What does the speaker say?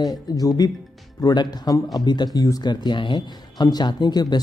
जो भी प्रोडक्ट हम अभी तक यूज़ करते आए हैं, हम चाहते हैं कि बेस्ट।